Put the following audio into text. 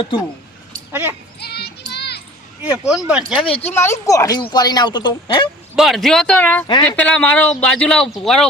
હતું. અરે, એ કોણ બરધ્યા વેચી મારી ગોળી ઉપાડીને આવતો તો, હે? બરધ્યો હતો ને તે પેલા મારો બાજુલા વાળો.